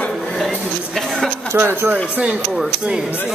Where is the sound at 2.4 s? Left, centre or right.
Centre.